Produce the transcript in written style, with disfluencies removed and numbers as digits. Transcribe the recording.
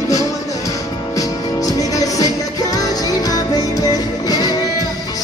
너와 나 집에 갈 생각하지 마, baby, yeah.